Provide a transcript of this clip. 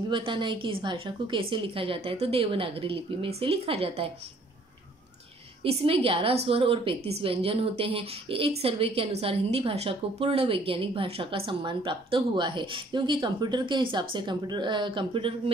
भी बताना है कि इस भाषा को कैसे लिखा जाता है, तो देवनागरी लिपि में इसे लिखा जाता है। इसमें 11 स्वर और 35 व्यंजन होते हैं। एक सर्वे के अनुसार हिंदी भाषा को पूर्ण वैज्ञानिक भाषा का सम्मान प्राप्त हुआ है, क्योंकि कंप्यूटर के हिसाब से कंप्यूटर में।